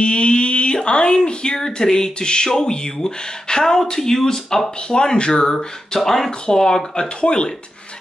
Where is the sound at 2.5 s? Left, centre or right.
Centre.